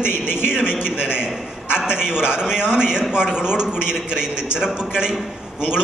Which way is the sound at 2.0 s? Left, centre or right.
Centre.